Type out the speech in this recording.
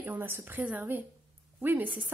Et on a se préserver. Oui, mais c'est ça.